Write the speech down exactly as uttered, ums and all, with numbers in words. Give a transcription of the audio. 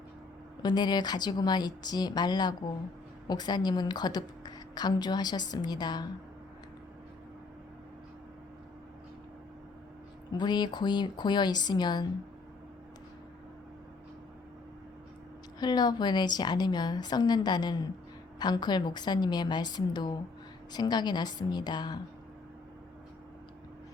은혜를 가지고만 있지 말라고 목사님은 거듭 강조하셨습니다. 물이 고이, 고여 있으면 흘러보내지 않으면 썩는다는 방클 목사님의 말씀도 생각이 났습니다.